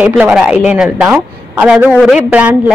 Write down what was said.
டைப்பில் வர ஐலைனர் தான். அதாவது ஒரே பிராண்டில்.